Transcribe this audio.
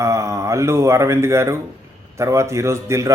అల్లు అరవింద్ గారు, తర్వాత ఈరోజు దిల్.